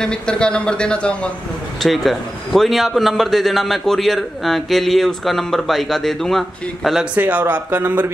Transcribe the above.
मित्र का नंबर देना चाहूँगा। ठीक है, कोई नहीं, आप नंबर दे देना, मैं कोरियर के लिए उसका नंबर भाई का दे दूंगा अलग से, और आपका नंबर भी।